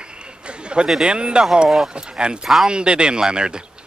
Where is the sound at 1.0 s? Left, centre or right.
Right.